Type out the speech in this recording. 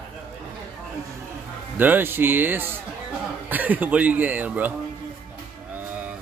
There she is. What are you getting, bro?